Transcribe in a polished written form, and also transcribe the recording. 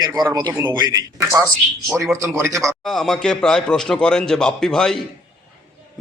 করার মতো কোনো ওয়ে নেই। পার্টস পরিবর্তন করিতে পারো। আমাকে প্রায় প্রশ্ন করেন যে বাপ্পি ভাই,